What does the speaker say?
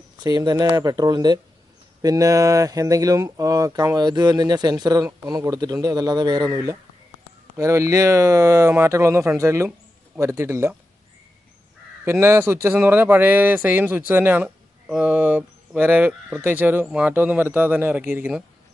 Same തന്നെ പെട്രോളിന്റെ. പിന്നെ എന്തെങ്കിലും ഇത് വന്നു കഴിഞ്ഞാൽ സെൻസർ ഒന്നും കൊടുത്തിട്ടുണ്ട്, അതല്ലാതെ വേറെ ഒന്നുമില്ല. വേറെ വലിയ മാറ്റങ്ങളൊന്നും ഫ്രണ്ട് സൈഡിലും വരുത്തിയിട്ടില്ല. പിന്നെ സ്വിച്ചസ് എന്ന് പറഞ്ഞാൽ പഴയ സെയിം സ്വിച്ച് തന്നെയാണ്, വേറെ പ്രത്യേകിച്ച് ഒരു മാറ്റമൊന്നും വരുത്താതെ തന്നെ ഇറക്കിയിരിക്കുന്നത്.